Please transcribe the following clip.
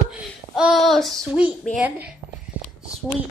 Oh, sweet, man. Sweet.